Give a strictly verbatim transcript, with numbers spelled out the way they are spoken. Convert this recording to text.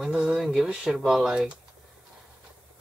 Windows doesn't give a shit about like.